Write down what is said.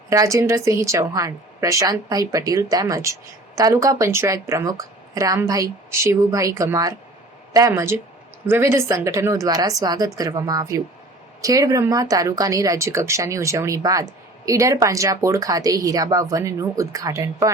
રાજેન્દ્રસિંહ ચૌહાણ, પ્રશાંતભાઈ પટેલ તેમજ તાલુકા પંચાયત પ્રમુખ રામભાઈ શિવુભાઈ ગમાર તેમજ વિવિધ સંગઠનો દ્વારા સ્વાગત કરવામાં આવ્યું. ખેડબ્રહ્મા તાલુકાની રાજ્યકક્ષાની ઉજવણી બાદ ઈડર પાંજરાપોળ ખાતે હીરાબા વનનું ઉદ્ઘાટન પણ.